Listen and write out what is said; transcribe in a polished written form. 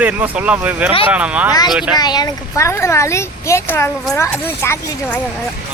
என்னமோ சொல்ல விரும்புறானாமா. நாளைக்கு நான் எனக்கு பிறந்த நாள், கேக் வாங்க போகிறோம், அதுவும் சாக்லேட் வாங்க போகிறோம்.